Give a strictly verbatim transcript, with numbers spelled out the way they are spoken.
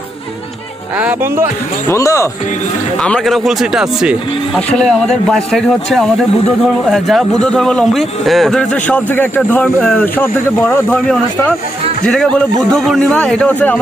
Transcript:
বন্ধু বন্ধু আমরা কেন ফুলছড়িতে আসছি? আসলে আমাদের বাইশ তারিখ হচ্ছে আমাদের বুদ্ধ ধর্ম, আহ, যারা বুদ্ধ ধর্মাবলম্বী হ্যাঁ। ওদের হচ্ছে সব থেকে একটা ধর্ম, সব থেকে বড় ধর্মীয় অনুষ্ঠান, যেটাকে বলে বুদ্ধ পূর্ণিমা। এটা হচ্ছে।